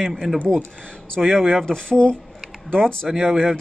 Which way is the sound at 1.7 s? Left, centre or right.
Centre.